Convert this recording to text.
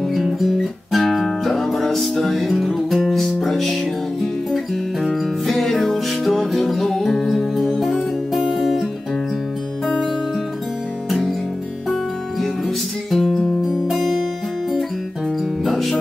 Там растает грусть прощаний, верю, что верну. Ты не грусти, наша.